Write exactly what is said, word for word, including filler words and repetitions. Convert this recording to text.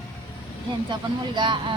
ह्यांचा पण मुलगा.